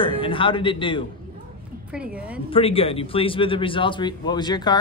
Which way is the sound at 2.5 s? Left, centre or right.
Centre.